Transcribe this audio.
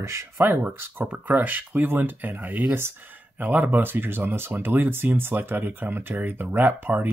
Fireworks, Corporate Crush, Cleveland, and Hiatus. And a lot of bonus features on this one. Deleted scenes, select audio commentary, The Wrap Party.